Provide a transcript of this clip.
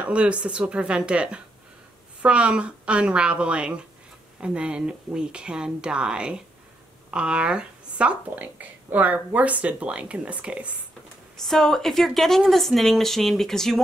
Loose, this will prevent it from unraveling, and then we can dye our sock blank, or worsted blank in this case. So if you're getting this knitting machine because you